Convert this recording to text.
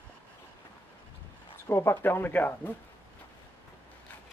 Let's go back down the garden.